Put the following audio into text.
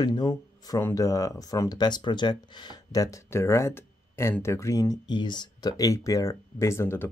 Know from the past project that the red and the green is the A pair based on the